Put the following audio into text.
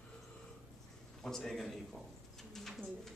What's A going to equal?